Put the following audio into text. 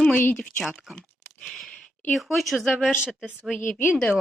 Мої дівчатка. І хочу завершити своє відео.